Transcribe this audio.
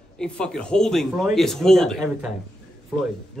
Ain't fucking holding is holding. Floyd do that every time. Floyd.